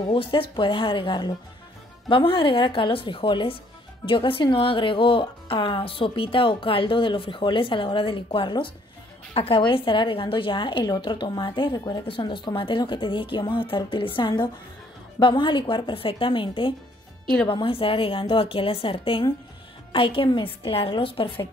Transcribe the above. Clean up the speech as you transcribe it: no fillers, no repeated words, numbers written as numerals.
Gustes, puedes agregarlo. Vamos a agregar acá los frijoles. Yo casi no agrego a sopita o caldo de los frijoles a la hora de licuarlos. Acá voy a estar agregando ya el otro tomate. Recuerda que son dos tomates los que te dije que íbamos a estar utilizando. Vamos a licuar perfectamente y lo vamos a estar agregando aquí a la sartén. Hay que mezclarlos perfectamente.